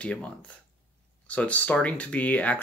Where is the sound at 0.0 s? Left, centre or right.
Left.